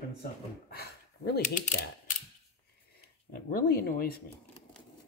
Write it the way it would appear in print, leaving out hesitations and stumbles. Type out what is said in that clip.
Something. I really hate that. That really annoys me.